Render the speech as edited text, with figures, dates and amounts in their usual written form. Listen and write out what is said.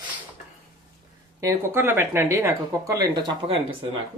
నేను కుక్కర్లో పెట్టనండి, నాకు కుక్కర్లో ఏంటో చప్పగా అనిపిస్తుంది నాకు.